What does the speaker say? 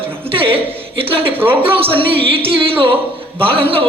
అంటే ఇట్లాంటి ప్రోగ్రామ్స్ అన్నీ ఈటీవీలో భాగంగా.